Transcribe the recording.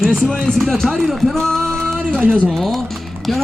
네, 수고하셨습니다. 자리로 편안히 가셔서.